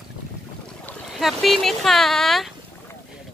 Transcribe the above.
Happy ไหมคะ?